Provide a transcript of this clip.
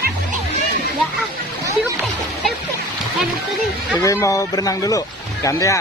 Ya, Ibu mau berenang dulu. Gantian.